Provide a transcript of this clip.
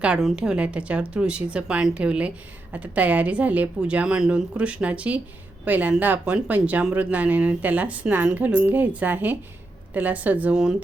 काढून ठेवला आहे, त्याच्यावर तुळशीचं पान ठेवलं आहे. आता तयारी झाली आहे पूजा मांडून कृष्णाची. पहिल्यांदा आपण पंचामृत स्नानाने त्याला स्नान घालून घ्यायचं आहे, त्याला सजवून.